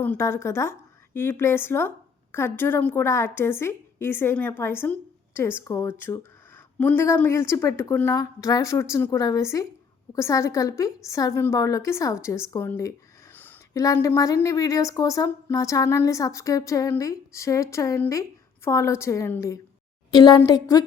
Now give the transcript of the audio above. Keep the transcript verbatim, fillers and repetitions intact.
ఉంటారు కదా, ఈ ప్లేస్లో ఖర్జూరం కూడా యాడ్ చేసి ఈ సేమియా పాయసం చేసుకోవచ్చు. ముందుగా మిగిల్చి పెట్టుకున్న డ్రై ఫ్రూట్స్ని కూడా వేసి ఒకసారి కలిపి సర్వింగ్ బౌల్లోకి సర్వ్ చేసుకోండి. ఇలాంటి మరిన్ని వీడియోస్ కోసం నా ఛానల్ని సబ్స్క్రైబ్ చేయండి, షేర్ చేయండి, ఫాలో చేయండి. ఇలాంటి క్విక్.